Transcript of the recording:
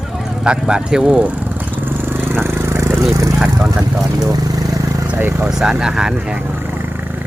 ตักบาตรเทโว นะก็จะมีเป็นขั้นตอนขั้นตอนอยู่ ใส่ข้าวสารอาหารแห้ง